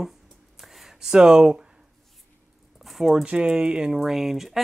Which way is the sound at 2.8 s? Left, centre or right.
Centre.